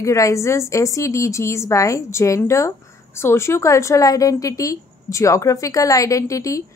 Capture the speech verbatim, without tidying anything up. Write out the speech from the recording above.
Categorizes S E D Gs by gender, sociocultural identity, geographical identity.